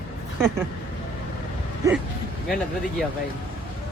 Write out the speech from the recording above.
મહેનત વધી ગયા ભાઈ.